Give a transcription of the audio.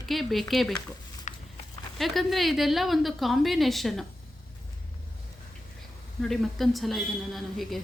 ಬೇಕೇ ಬೇಕು. ಯಾಕಂದರೆ ಇದೆಲ್ಲ ಒಂದು ಕಾಂಬಿನೇಷನು. ನೋಡಿ, ಮತ್ತೊಂದು ಸಲ ಇದನ್ನು ನಾನು ಹೀಗೆ.